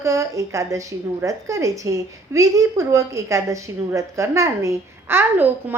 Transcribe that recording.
એકાદશીનું વ્રત કરે છે. વિધિપૂર્વક એકાદશીનું વ્રત કરનારને આ લોકમાં